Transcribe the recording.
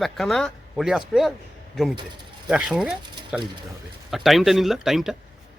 একখানা foliar spray জমিতে একসঙ্গে চালিয়ে দিতে হবে। আর টাইমটা নিল, টাইমটা?